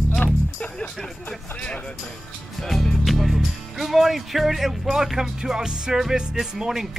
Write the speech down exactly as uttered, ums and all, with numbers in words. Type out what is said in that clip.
Good morning, church, and welcome to our service this morning.